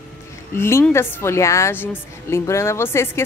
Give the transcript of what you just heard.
Lindas folhagens, lembrando a vocês que